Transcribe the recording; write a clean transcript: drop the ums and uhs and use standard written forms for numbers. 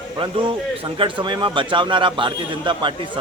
પરંતુ સંકટ સમયમાં બચાવનારા ભારતીય જનતા પાર્ટી.